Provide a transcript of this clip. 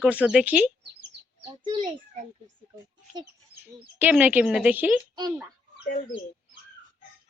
করছো দেখি? চুলে স্টাইল করছি। কেমনে কেমনে দেখি? তেল দিয়ে।